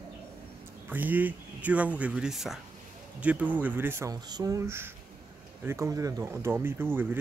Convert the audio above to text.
Priez, Dieu va vous révéler ça. Dieu peut vous révéler ça en songe. Et quand vous êtes endormi, il peut vous révéler.